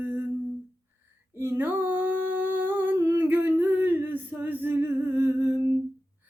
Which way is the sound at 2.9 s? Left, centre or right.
Right.